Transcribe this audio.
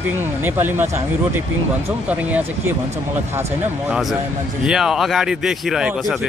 नेपालीमा चाहिँ हामी रोटेपिङ भन्छौँ, तर यहाँ चाहिँ के भन्छ मलाई थाहा छैन। म यहाँ अगाडि देखिरहेको छ।